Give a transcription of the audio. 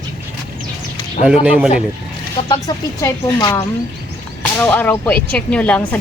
Lalo na yung maliliit. Kapag sa pichay po, ma'am, araw-araw po i-check nyo lang sa